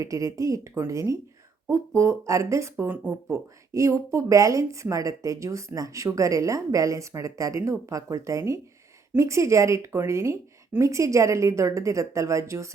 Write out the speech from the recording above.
ಈ ರೀತಿ ಇಟ್ಕೊಂಡಿದ್ದೀನಿ. ಉಪ್ಪು ಅರ್ಧ ಸ್ಪೂನ್ ಉಪ್ಪು. ಈ ಉಪ್ಪು ಬ್ಯಾಲೆನ್ಸ್ ಮಾಡುತ್ತೆ ಜ್ಯೂಸನ್ನ, ಶುಗರೆಲ್ಲ ಬ್ಯಾಲೆನ್ಸ್ ಮಾಡುತ್ತೆ, ಅದರಿಂದ ಉಪ್ಪು ಹಾಕ್ಕೊಳ್ತಾಯಿದ್ದೀನಿ. ಮಿಕ್ಸಿ ಜಾರ್ ಇಟ್ಕೊಂಡಿದ್ದೀನಿ. Mixie ಜಾರಲ್ಲಿ ದೊಡ್ಡದಿರುತ್ತಲ್ವ juice.